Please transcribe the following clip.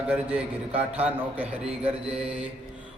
ગરજે, ગીરકાંઠાનો કેહરી ગરજે.